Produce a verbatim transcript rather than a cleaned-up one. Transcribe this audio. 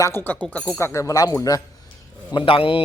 ดังกุกกักกุกกักกุกกักเนี่ยเวลาหมุนนะ มันดัง